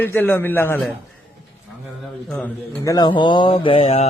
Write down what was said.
செல்வோம் இல்லாங்களே. இங்கெல்லாம் ஹோ கயா.